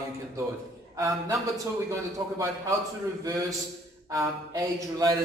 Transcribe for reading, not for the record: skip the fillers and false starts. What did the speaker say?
You can do it. Number two, we're going to talk about how to reverse age-related.